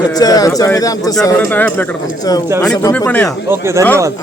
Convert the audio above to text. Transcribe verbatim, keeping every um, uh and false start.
याच्यामध्ये आमचं पुढच्या आठवड्यात आहे आपल्याकडे आणि तुम्ही पण या. ओके, धन्यवाद.